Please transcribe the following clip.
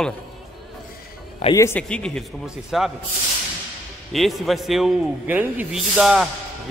Aí esse aqui, guerreiros, como vocês sabem, esse vai ser o grande vídeo da